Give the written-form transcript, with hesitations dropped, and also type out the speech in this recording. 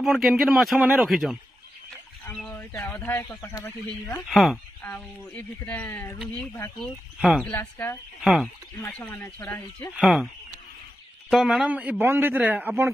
ଆପଣ କେନ୍ କେନ୍ ମାଛ ମାନେ ରଖିଛନ୍? ଆମର ଏଇଟା ଅଧା ଏକର ପାଖାପାଖି ହେଇଯିବା। ହଁ। ଆଉ ଏ ଭିତରେ ରୁହି, ଭାକୁର, ହଁ, ଗ୍ଲାସ କାର୍ପ, ହଁ, ମାଛ ମାନେ ଛଡ଼ା ହେଇଛେ। ହଁ। ତ ମ୍ୟାଡ଼ାମ, ଇ ବନ୍ଧ ଭିତରେ ଆପଣ